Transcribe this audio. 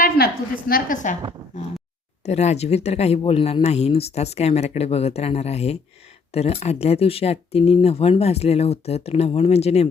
काढणार, तू दिसणार कसा? हां. तर राजवीर तर काही बोलणार नाही, नुसताच कॅमेऱ्याकडे बघत राहणार आहे. तर आदल्या दिवशी आत्तींनी नव्हण भाजलेलं होतं. तर नव्हण म्हणजे नेमकं.